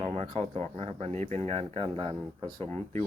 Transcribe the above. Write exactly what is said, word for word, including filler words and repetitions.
เรามาเข้าตอกนะครับ วันนี้เป็นงานก้านลานผสมติ้ว